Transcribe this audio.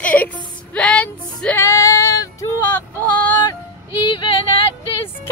Expensive to afford, even at this.